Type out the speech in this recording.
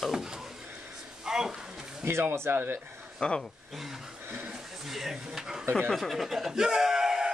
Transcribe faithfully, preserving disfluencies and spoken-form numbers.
Oh. He's almost out of it. Oh. Look at it. Yeah!